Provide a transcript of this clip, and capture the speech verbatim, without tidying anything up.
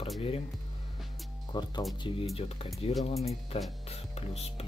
Проверим. Квартал Т В идет кодированный, T E T плюс.